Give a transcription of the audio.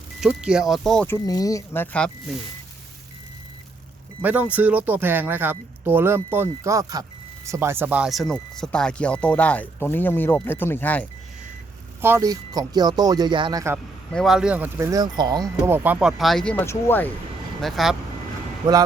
ชุดเกียร์ออโต้ชุดนี้นะครับนี่ ไม่ต้องซื้อรถตัวแพงนะครับ ตัวเริ่มต้นก็ขับสบายๆ สนุกสไตล์เกียร์ออโต้ได้ ตรงนี้ยังมีระบบอิเล็กทรอนิกส์ให้ ข้อดีของเกียร์ออโต้เยอะแยะนะครับ ไม่ว่าเรื่องจะเป็นเรื่องของระบบความปลอดภัยที่มาช่วยนะครับ เวลา